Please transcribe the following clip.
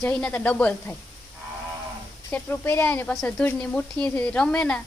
જઈને તો ડબલ થાય. સેટરું પહેર્યા ને પાછો ધૂળની મુઠ્ઠી રમે ને.